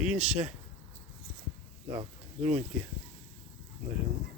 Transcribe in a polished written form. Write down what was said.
Інше. Так, бруньки.